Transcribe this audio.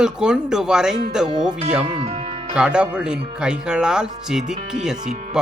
கொண்டு வரைந்த ஓவியம், கடவுளின் கைகளால் செதுக்கிய சிற்பம்.